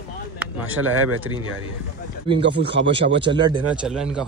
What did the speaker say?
माशाल्लाह है बेहतरीन यार ये। अभी इनका फुल खाबा शाबा चल रहा है, डिनर चल रहा है इनका।